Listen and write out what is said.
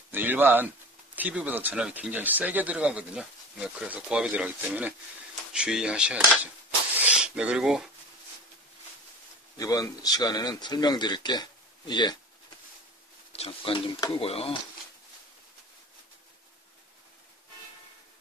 네, 일반 TV보다 전압이 굉장히 세게 들어가거든요. 네, 그래서 고압이 들어가기 때문에 주의하셔야 되죠. 네, 그리고 이번 시간에는 설명드릴 게 이게 잠깐 좀 끄고요.